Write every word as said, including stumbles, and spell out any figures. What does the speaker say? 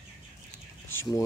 Semua.